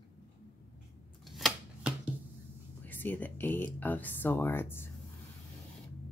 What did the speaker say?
We see the Eight of Swords.